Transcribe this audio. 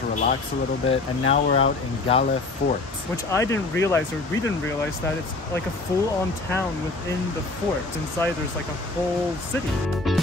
To relax a little bit, and now we're out in Galle Fort. Which I didn't realize, or we didn't realize, that it's like a full-on town within the fort. Inside there's like a whole city.